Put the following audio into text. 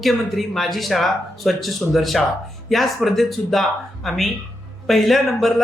मुख्यमंत्री माझी शाळा स्वच्छ सुंदर शाळा या स्पर्धेत सुद्धा आम्ही पहिल्या नंबरला.